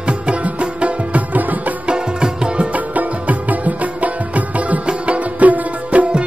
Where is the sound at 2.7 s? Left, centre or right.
Right.